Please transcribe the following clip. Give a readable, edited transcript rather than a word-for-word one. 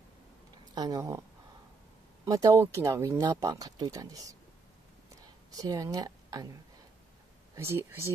また大きなウインナーパン買っといたんです。それはね、富士